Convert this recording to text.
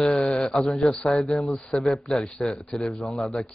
Az önce saydığımız sebepler işte televizyonlardaki